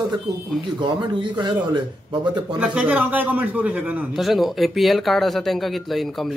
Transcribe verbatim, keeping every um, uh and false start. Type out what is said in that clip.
ते गव्हर्मेंट उगी कशें रावले बाबा ते पन्नास तेजेर हांव कांय कमेंट्स करूं शकना न्ही. तशें न्हू, एपीएल कार्ड आसा तांकां कितलो इन्कम?